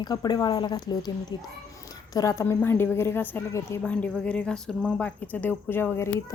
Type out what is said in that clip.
कपडे वाळायला घातले होते मी तिथे. तर आता मी भांडी वगैरे घासायला घेते. भांडी वगैरे घासून मग बाकीचं देवपूजा वगैरे इथं.